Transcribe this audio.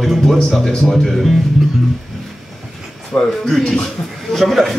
Geburtstag, der ist heute 12. Gütig. Schon wieder.